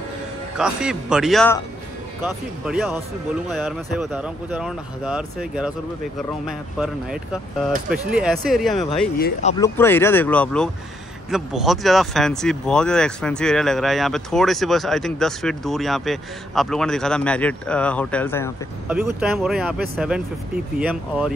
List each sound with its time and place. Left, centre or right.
0.6 s speech: centre
2.6 s speech: centre
9.2 s speech: centre
9.8 s speech: centre
18.9 s speech: centre